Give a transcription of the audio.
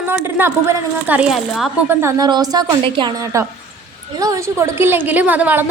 വന്നുകൊണ്ടിരുന്ന അപ്പൂപ്പനെ നിങ്ങൾക്കറിയാമല്ലോ. ആ അപ്പൂപ്പൻ തന്ന റോസാ കൊണ്ടേക്കാണ് കേട്ടോ. വെള്ളം ഒഴിച്ച് കൊടുക്കില്ലെങ്കിലും അത് വളർന്നു.